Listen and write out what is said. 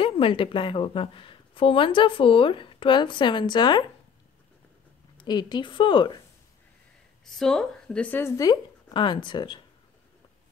Multiply होगा। 4 1s are 4, 12 sevens are 84. So this is the answer.